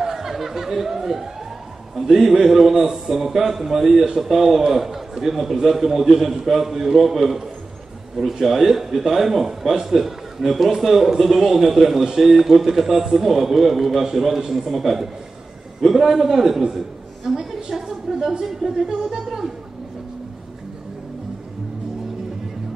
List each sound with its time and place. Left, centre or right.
0.0 s a sound: centre
2.0 s a man's voice: centre
14.4 s a man's voice: right
14.7 s a man's voice: centre
16.7 s a sound: centre
18.1 s a man's voice: centre
18.4 s a man's voice: centre